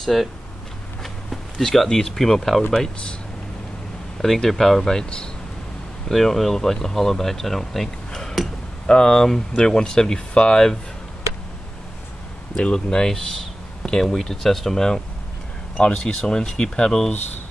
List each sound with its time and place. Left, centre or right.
0.0 s speech: centre
4.2 s speech: centre
6.0 s speech: centre
12.5 s speech: centre